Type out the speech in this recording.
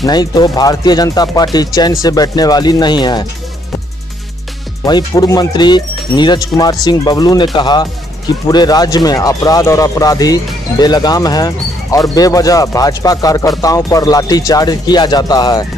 नहीं तो भारतीय जनता पार्टी चैन से बैठने वाली नहीं है। वहीं पूर्व मंत्री नीरज कुमार सिंह बबलू ने कहा कि पूरे राज्य में अपराध और अपराधी बेलगाम हैं और बेवजह भाजपा कार्यकर्ताओं पर लाठीचार्ज किया जाता है।